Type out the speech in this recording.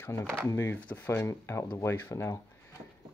Kind of move the foam out of the way for now.